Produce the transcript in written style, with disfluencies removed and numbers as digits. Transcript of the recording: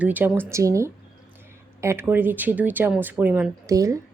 2 চামচ চিনি, অ্যাড করে দিচ্ছি 2 চামচ পরিমাণ তেল।